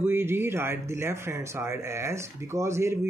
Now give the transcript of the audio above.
We rewrite the left hand side as, because here we